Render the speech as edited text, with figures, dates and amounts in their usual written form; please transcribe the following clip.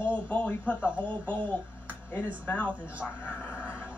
Whole bowl. He put the whole bowl in his mouth and just like.